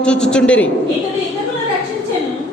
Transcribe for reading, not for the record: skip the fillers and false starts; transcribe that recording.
చూచుచుండిరి. ఇతడు ఇతరులను రక్షించెను.